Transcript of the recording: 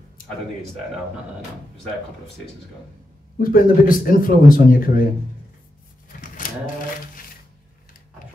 I don't think he's there now. Not there now. He was there a couple of seasons ago. Who's been the biggest influence on your career?